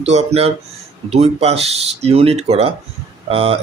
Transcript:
আপনার দুই পাশ ইউনিট করা।